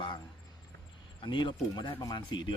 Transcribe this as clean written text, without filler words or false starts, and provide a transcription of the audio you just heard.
บาง อันนี้เราปลูกมาได้ประมาณ 4 เดือน